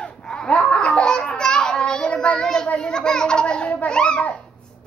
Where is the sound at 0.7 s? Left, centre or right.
Centre.